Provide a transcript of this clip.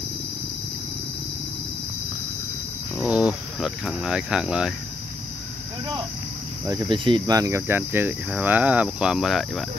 ໂອ້ ລົດຄ້າງຫຼາຍ ຄ້າງຫຼາຍ. ວ່າຈະໄປສີດມັນກັບຈານເຈີຍ ວ່າຄວາມບໍ່ໄດ້ບາດ